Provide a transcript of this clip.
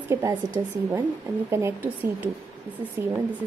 Capacitor C1 and we connect to C2. This is C1, this is